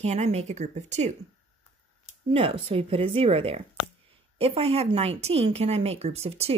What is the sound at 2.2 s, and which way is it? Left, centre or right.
A woman's voice, centre.